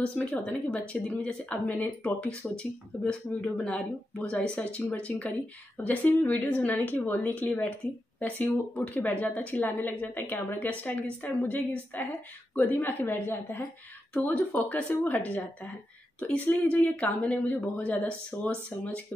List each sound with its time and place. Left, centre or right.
0.5 s a woman's voice: centre
14.3 s a woman's voice: left
16.4 s a woman's voice: left